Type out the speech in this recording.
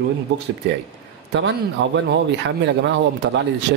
Winbox بتاعي. طبعا عقبال ما هو بيحمل يا جماعة، هو مطلع لي الشاشة.